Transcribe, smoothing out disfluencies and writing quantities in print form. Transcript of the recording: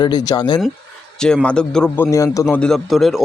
Already জানেন যে মাদকদ্রব্য নিয়ন্ত্রণ অধিদপ্তরের।